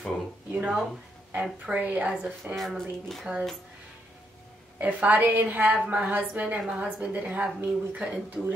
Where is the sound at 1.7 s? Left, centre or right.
Right.